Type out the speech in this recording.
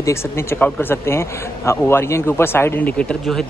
देख सकते हैं, चेकआउट कर सकते हैं। ORVM के ऊपर साइड इंडिकेटर जो है।